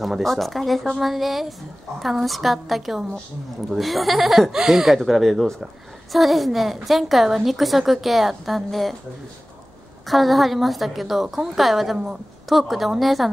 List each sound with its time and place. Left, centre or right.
0.0 s a woman's voice: centre
10.0 s a woman's voice: centre